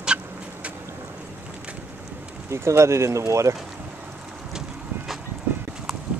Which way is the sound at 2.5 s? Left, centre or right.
Right.